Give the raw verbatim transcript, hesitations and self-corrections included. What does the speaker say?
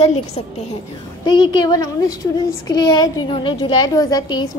लिख सकते हैं। तो ये केवल उन स्टूडेंट्स के लिए है जिन्होंने जुलाई दो हज़ार तेईस।